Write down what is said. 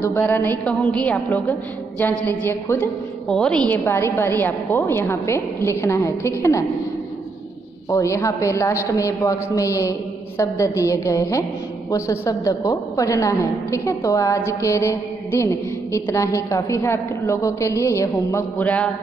दोबारा नहीं कहूँगी, आप लोग जांच लीजिए खुद। और ये बारी बारी आपको यहाँ पे लिखना है, ठीक है ना। और यहाँ पे लास्ट में बॉक्स में ये शब्द दिए गए हैं, उस शब्द को पढ़ना है, ठीक है। तो आज के दिन इतना ही काफ़ी है आप लोगों के लिए। ये होमवर्क पूरा।